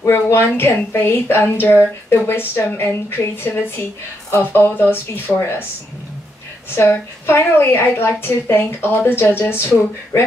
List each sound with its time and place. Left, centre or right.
0.1 s speech: left
4.3 s speech: left
6.7 s a woman's voice: left